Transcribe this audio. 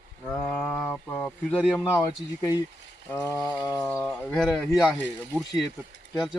फ्युजारियम नावाची जी काही ही आहे बुरशी आहे, तर त्याच्या.